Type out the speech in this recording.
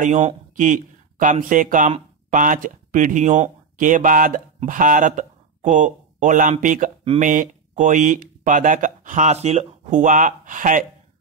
की कम से कम 5 पीढ़ियों के बाद भारत को ओलंपिक में कोई पदक हासिल हुआ है।